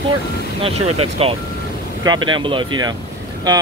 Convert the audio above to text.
Not sure what that's called. Drop it down below if you know.